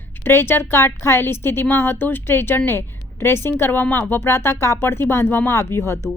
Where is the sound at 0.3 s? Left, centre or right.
Left.